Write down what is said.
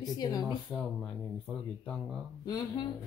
Tellement ferme nini, fallait etanga.